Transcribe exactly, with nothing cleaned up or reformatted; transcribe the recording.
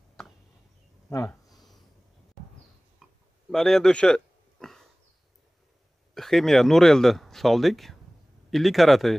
Mana. Mana endi o'sha ximiya Nurelni soldik. Ili karate.